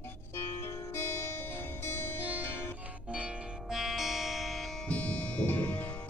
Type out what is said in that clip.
(no speech)